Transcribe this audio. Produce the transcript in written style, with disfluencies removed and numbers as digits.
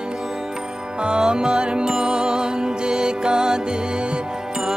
আমার মন যে কাঁদে।